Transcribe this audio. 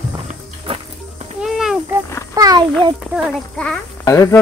ഇനി നമുക്ക് പഴം കൊടുക്കാം.